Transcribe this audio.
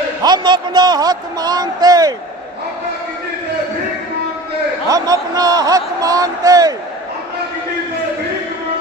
हम अपना हक मांगते, हम अपना हक मांगते।